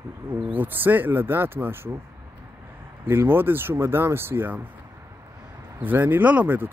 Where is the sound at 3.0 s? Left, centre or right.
Right.